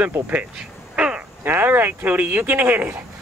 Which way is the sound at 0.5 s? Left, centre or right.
Centre.